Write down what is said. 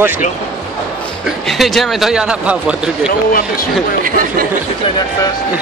Jedziemy do Jana Pawła II. Znowu łapiesz moją twarz, wyświetlenia chcesz?